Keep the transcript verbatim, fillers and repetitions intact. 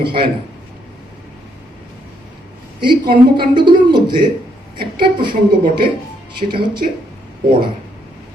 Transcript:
হয় না। এই কর্মকাণ্ডগুলোর মধ্যে একটা প্রসঙ্গ বটে, সেটা হচ্ছে পড়া।